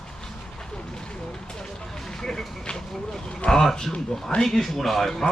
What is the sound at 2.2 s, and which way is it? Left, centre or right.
Vehicle, centre.